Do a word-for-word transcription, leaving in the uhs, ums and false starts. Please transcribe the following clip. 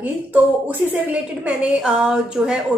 तो उसी से रिलेटेड मैंने जो है।